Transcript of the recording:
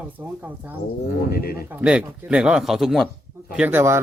92 93 โอ้นี่นี่ เลขเราเขาทุกงวด เพียงแต่ว่า